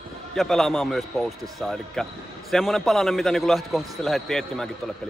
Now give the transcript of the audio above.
Ja pelaamaan myös postissa. Eli semmonen palanen, mitä niin lähtökohtaisesti lähdettiin etsimäänkin tuolle.